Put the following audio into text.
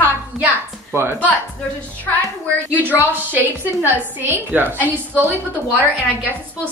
Yet. But there's this trend where you draw shapes in the sink, and you slowly put the water, and I guess it's supposed